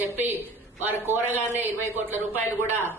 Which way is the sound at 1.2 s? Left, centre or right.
Right.